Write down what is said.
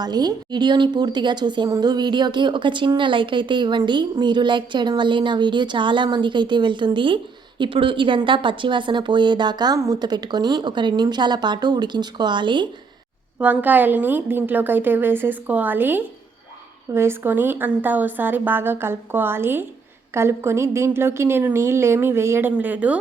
వీడియోని పూర్తిగా చూసే ముందు వీడియోకి ఒక చిన్న లైక్ అయితే ఇవ్వండి. మీరు లైక్ చేయడం వల్లే నా వీడియో చాలా మందికి అయితే వెళ్తుంది. ఇప్పుడు ఇదంతా పచ్చివాసన పోయేదాకా మూత పెట్టుకొని ఒక 2 నిమిషాల పాటు ఉడికించుకోవాలి. వంకాయలని దీంట్లోకి అయితే వేసేసుకోవాలి. వేసుకొని అంతా ఒకసారి బాగా కలుపుకోవాలి. కలుపుకొని దీంట్లోకి నేను నీళ్ళు ఏమీ వేయడం లేదు.